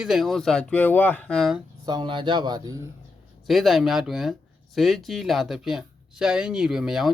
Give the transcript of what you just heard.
ည်းစိမ်ဥစ္စာကြွယ်ဝဟန်ဆောင်လာကြပါသည်။ဈေးဆိုင်များတွင်ဈေးကြီးလာသဖြင့်ရှပ်အင်္ကျီတွေမရောင်း။